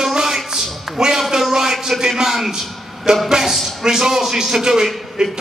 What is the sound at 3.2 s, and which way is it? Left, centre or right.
A man's voice, right.